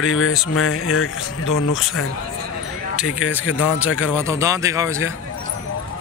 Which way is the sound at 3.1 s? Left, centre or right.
Centre.